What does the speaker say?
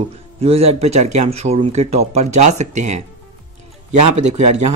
UZ पे चढ़ के हम शोरूम के टॉप पर जा सकते हैं। यहाँ पे देखो यार, यहाँ।